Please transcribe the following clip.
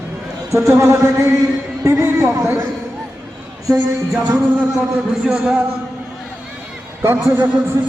ছোট্টবেলা থেকেই টিভির পর্দায় সেই জাফরুল্লাহর কণ্ঠে ভেসে ওঠা কণ্ঠ যখন।